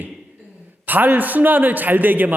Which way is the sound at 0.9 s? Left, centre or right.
Right.